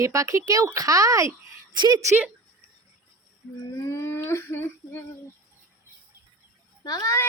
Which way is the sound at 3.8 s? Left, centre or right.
Left.